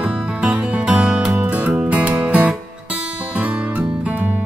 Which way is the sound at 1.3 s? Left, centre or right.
Right.